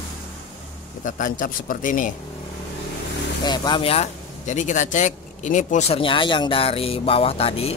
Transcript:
Kita tancap seperti ini. Oke, paham ya? Jadi kita cek ini pulsernya yang dari bawah tadi.